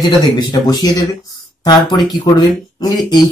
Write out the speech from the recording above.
যেটা দেখবে সেটা বসিয়ে দেবে। তারপরে কি করবে, এই।